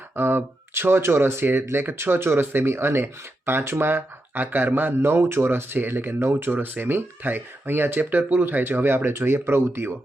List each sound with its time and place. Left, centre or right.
0.2 s speech: right